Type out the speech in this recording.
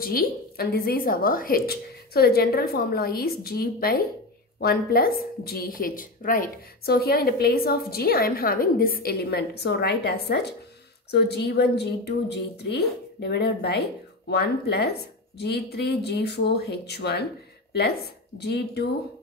G and this is our H. So the general formula is G by 1 plus GH, right? So here in the place of G, I am having this element. So write as such. So G1, G2, G3 divided by 1 plus G3, G4, H1 plus G2,